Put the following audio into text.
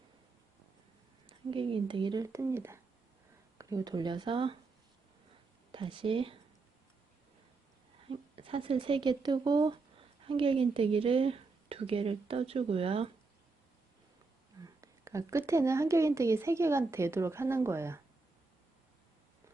한길긴뜨기를 뜹니다. 그리고 돌려서 다시 사슬 3개 뜨고 한길긴뜨기를 2개를 떠주고요. 그러니까 끝에는 한길긴뜨기 3개가 되도록 하는 거예요.